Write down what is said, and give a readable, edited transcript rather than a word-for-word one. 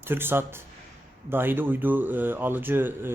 TürkSat dahili uydu alıcı.